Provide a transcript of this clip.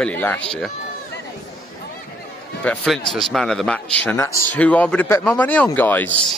Really last year. But Flintz was man of the match, and that's who I would have bet my money on, guys.